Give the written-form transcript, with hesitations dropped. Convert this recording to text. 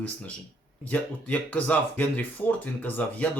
Виснажень. От як казав Генрі Форд, він казав: я